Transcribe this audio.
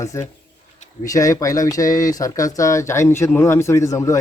विषय आहे, पहिला विषय सरकारचा जाहीर निषेध म्हणून आम्ही सर्व इथे जमलो आहे.